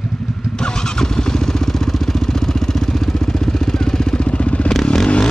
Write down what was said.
(no speech)